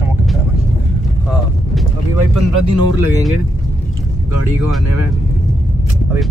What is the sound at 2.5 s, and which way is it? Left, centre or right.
Speech, right.